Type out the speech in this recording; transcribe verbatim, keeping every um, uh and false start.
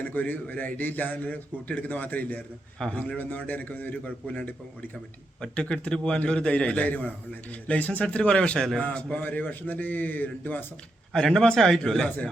എനിക്കൊരു ഒരു ഐഡിയ ഇല്ലാതെ സ്കൂട്ടി എടുക്കുന്ന മാത്രമേ ഇല്ലായിരുന്നു. നിങ്ങൾ വന്നുകൊണ്ട് എനിക്ക് ഒരു കുഴപ്പമില്ലാണ്ട് ഇപ്പം ഓടിക്കാൻ പറ്റി. ഒറ്റയ്ക്ക് എടുത്തിട്ട് പോകാനുള്ള ഒരു ധൈര്യമില്ല. ധൈര്യമാണ് ഉള്ള. ലൈസൻസ് എടുത്തിട്ട് കുറേ വർഷമായല്ലേ? ആ, അപ്പം ഒരു വർഷം തന്നെ രണ്ട് മാസം. ആ, രണ്ട് മാസമേ ആയിട്ടുള്ളൂ അല്ലേ? മാസമേ.